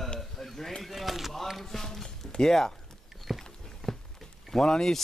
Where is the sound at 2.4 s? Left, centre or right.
Centre.